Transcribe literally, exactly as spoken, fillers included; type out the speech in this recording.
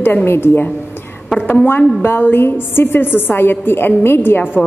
Dan media. Pertemuan Bali Civil Society and Media Forum.